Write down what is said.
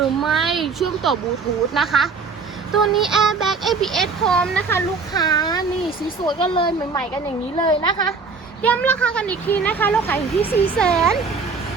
รือไม่เชื่อมต่อบลูทูธนะคะ ตัวนี้ Airbag ABS พร้อมนะคะ ลูกค้านี่สวยๆกันเลยใหม่ๆกันอย่างนี้เลยนะคะย้ำราคากันอีกทีนะคะ เราขายอยู่ที่400,000